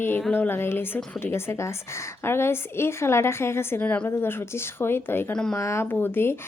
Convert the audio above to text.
এগুলোও লাগাই লাইছে, ফুটে গেছে গাছ। আর গাইস এই খেলাটা খেয়ে খেয়েছিল, আমরা তো 10-25 কই। তো এখানে মা বৌদি।